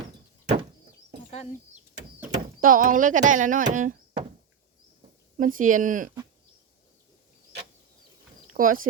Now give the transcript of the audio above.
มากันนี่ ตอกออกเลยก็ได้ละน้อยเออ มันเสียน ก็